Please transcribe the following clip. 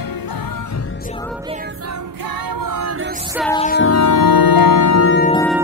就别放开我的手。